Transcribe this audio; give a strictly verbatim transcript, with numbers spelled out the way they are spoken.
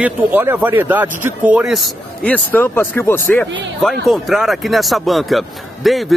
Olha a variedade de cores e estampas que você vai encontrar aqui nessa banca. David.